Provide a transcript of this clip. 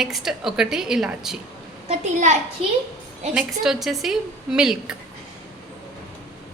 Next ఒకటి ఇలాచి. ఒకటి ఇలాచి. Next వచ్చేసి మిల్క్.